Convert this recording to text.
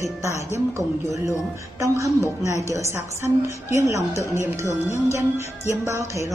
Thịt tà dâm cùng dối luống, trong 21 ngày chớ sát sanh, chuyên lòng tưởng niệm thượng nhân danh, chiêm bao thấy.